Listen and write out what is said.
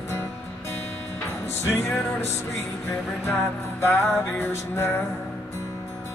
I've been singing her to sleep every night for 5 years now.